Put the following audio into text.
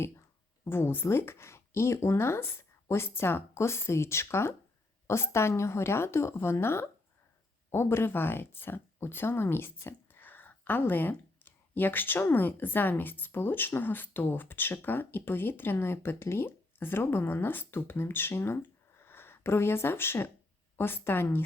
Вузлик, і у нас ось ця косичка останнього ряду, вона обривається у цьому місці. Але якщо ми замість сполучного стовпчика і повітряної петлі зробимо наступним чином, пров'язавши останній